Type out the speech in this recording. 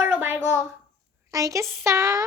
걸로 말고. 알겠어.